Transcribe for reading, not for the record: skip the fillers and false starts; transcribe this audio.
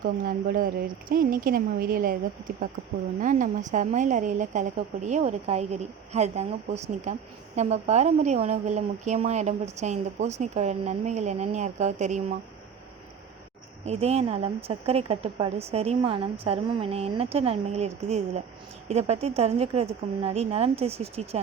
உங்களை அன்போடு வரவேற்கிறேன். இன்றைக்கி நம்ம வீடியோவில் எதை பற்றி பார்க்க போகிறோம்னா, நம்ம சமையல் அறையில் கலக்கக்கூடிய ஒரு காய்கறி, அதுதாங்க பூசணிக்காய். நம்ம பாரம்பரிய உணவுகளில் முக்கியமாக இடம் பிடிச்ச இந்த பூசணிக்காயோட நன்மைகள் என்னென்னு யாருக்காவது தெரியுமா? இதய நலம், சர்க்கரை கட்டுப்பாடு, செரிமானம், சருமம் என எண்ணற்ற நன்மைகள் இருக்குது இதில். இதை பற்றி தெரிஞ்சுக்கிறதுக்கு முன்னாடி நலம் 360.